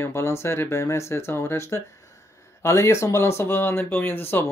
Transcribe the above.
Balancery, BMS-y, całą resztę, ale nie są balansowane pomiędzy sobą.